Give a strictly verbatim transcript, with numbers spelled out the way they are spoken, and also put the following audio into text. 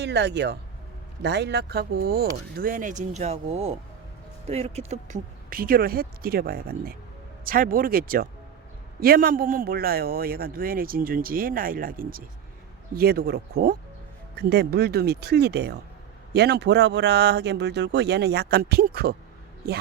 라일락이요. 라일락하고 누에네 진주하고 또 이렇게 또 부, 비교를 해드려봐야겠네. 잘 모르겠죠? 얘만 보면 몰라요. 얘가 누에네 진주인지 라일락인지. 얘도 그렇고. 근데 물듦이 틀리대요. 얘는 보라보라하게 물들고 얘는 약간 핑크.